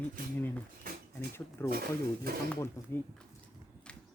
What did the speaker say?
นี่นี่นี่อันนี้ชุดหรูเขาอยู่ข้างบนตรงนี้